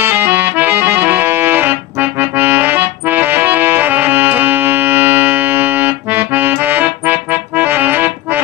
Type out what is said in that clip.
(no speech)